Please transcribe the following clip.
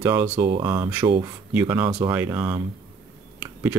Also show off. You can also hide pictures.